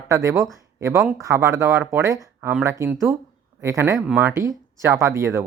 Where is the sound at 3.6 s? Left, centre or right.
Right.